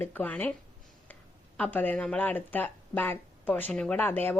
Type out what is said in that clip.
എടുക്കുവാണ്. അപ്പോൾ അതേ നമ്മൾ അടുത്ത ബാക്ക് പോർഷനും കൂടെ അതേപോലെ.